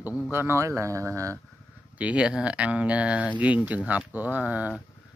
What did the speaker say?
Cũng có nói là chỉ ăn riêng trường hợp của.